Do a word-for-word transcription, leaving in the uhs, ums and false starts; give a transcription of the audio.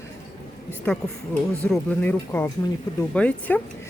Ось так оф- зроблений рукав, мені подобається.